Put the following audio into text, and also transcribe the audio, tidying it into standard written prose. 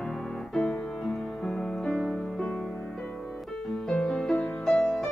(no speech)